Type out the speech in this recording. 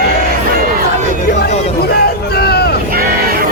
Savitribai फुलेंचा.